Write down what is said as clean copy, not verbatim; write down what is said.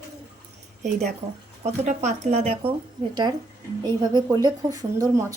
এই দেখো কতটা পাতলা, দেখো বেটার। এইভাবে করলে খুব সুন্দর।